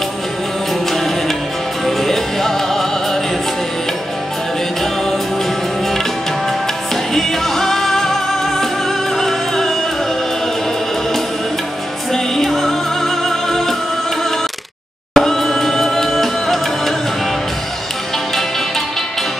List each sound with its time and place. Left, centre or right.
0.8 s music: centre
7.2 s music: centre
12.1 s music: centre
15.1 s music: centre